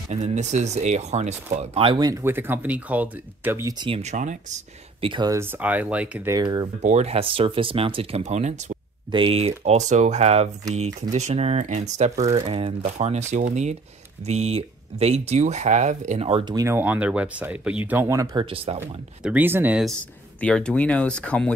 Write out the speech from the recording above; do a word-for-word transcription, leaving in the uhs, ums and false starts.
And then this is a harness plug. I went with a company called W T M Tronics because I like their board has surface mounted components. They also have the conditioner and stepper and the harness you will need. The They do have an Arduino on their website, but you don't want to purchase that one. The reason is the Arduinos come with